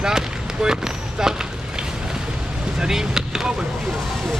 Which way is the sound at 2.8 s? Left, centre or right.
Centre.